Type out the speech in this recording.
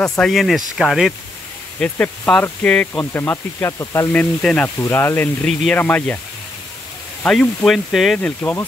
Hay en Xcaret, este parque con temática totalmente natural en Riviera Maya. Hay un puente en el que vamos